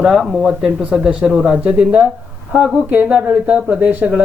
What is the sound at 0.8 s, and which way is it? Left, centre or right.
Speech, centre.